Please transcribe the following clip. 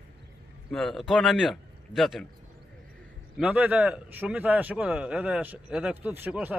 Me kohën e mirë, detin. Mendoj dhe shumica e shikoj edhe këtu të shikosh.